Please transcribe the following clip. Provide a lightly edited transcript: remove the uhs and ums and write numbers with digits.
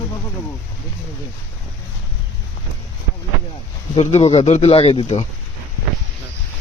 ধরতে বোকা ধরতে লাগাই দিত।